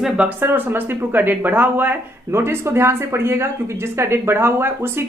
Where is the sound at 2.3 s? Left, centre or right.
Right.